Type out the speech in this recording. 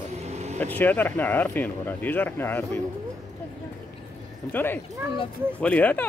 هادشي هذا رحنا عارفينه، راه déjà رحنا عارفينه، فهمتوني؟ ولهذا.